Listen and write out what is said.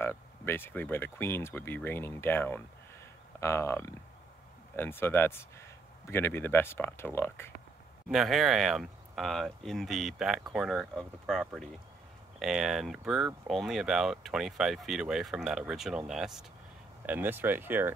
basically where the queens would be raining down. And so that's going to be the best spot to look. Now here I am in the back corner of the property, and we're only about 25 feet away from that original nest. And this right here